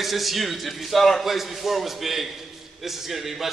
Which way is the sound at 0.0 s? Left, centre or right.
Centre.